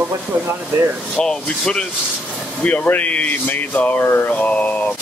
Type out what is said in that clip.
What's going on in there? Oh, we put it. We already made our.